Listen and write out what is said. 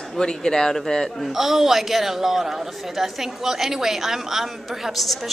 What do you get out of it? And oh, I get a lot out of it. I think, well, anyway, I'm perhaps a special